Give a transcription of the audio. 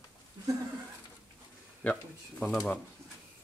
Ja, wunderbar.